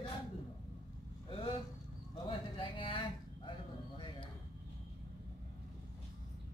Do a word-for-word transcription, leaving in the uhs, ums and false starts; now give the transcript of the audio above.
Ừ, bấm ơi, anh nghe.